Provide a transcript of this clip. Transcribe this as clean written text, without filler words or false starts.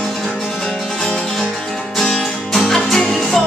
I did it for.